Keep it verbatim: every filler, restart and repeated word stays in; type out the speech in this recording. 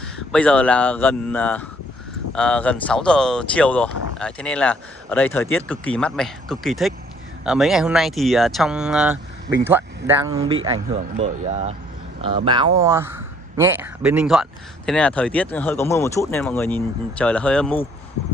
Bây giờ là gần uh, gần sáu giờ chiều rồi. Đấy, thế nên là ở đây thời tiết cực kỳ mát mẻ, cực kỳ thích. À, mấy ngày hôm nay thì uh, trong uh, Bình Thuận đang bị ảnh hưởng bởi uh, uh, bão nhẹ bên Ninh Thuận. Thế nên là thời tiết hơi có mưa một chút nên mọi người nhìn trời là hơi âm u.